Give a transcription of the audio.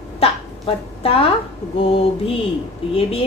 ता, पत्ता गोभी। तो ये भी।